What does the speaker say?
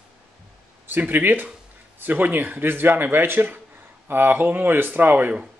Всім привіт! Сьогодні різдвяний вечір, а головною стравою